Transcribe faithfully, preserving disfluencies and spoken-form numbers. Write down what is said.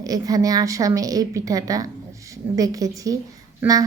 এখানে আসামে এই পিঠাটা দেখেছি। না।